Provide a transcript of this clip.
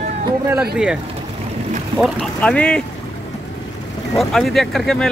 डूबने लगती है। और अभी देख करके मैं।